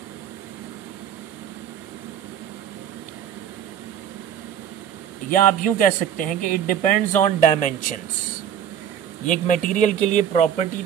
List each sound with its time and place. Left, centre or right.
5.3 s speech: left
9.2 s speech: left